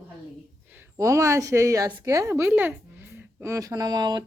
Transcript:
ও মা সেই আজকে বুঝলে সোনা মা।